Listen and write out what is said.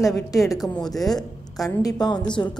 விட்டு எடுக்கும் போது கண்டிப்பாக வந்து சுருக்கம்.